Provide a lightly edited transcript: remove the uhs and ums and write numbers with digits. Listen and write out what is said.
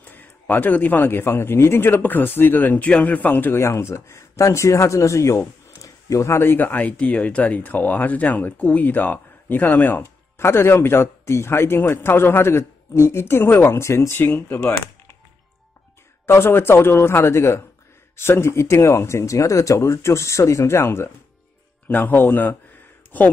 把这个地方呢给放下去。你一定觉得不可思议，对不对？你居然是放这个样子，但其实它真的是有它的一个 idea 在里头啊，它是这样的，故意的啊。你看到没有？它这个地方比较低，它一定会，到时候它这个你一定会往前倾，对不对？到时候会造就出它的这个身体一定会往前倾，它这个角度就是设立成这样子，然后呢，后。